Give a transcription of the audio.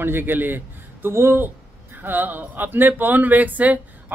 जी के लिए। तो वो अपने पवन वेग से।